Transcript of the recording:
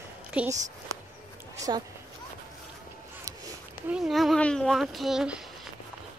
Peace. So, right now I'm walking.